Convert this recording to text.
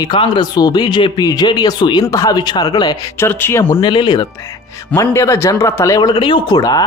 Congress, BJP, JDS ಇಂತಹ ವಿಚಾರಗಳೇ ಚರ್ಚೆಯ ಮುನ್ನೆಲೆಯಲ್ಲಿ ಇರುತ್ತೆ. ಮಂಡ್ಯದ ಜನರ ತಲೆ ಒಳಗಡೆಯೂ ಕೂಡ.